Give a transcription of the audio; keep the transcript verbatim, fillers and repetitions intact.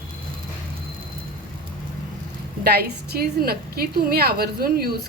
Dice चीज नक्की तुम्ही आवर्जून यूज.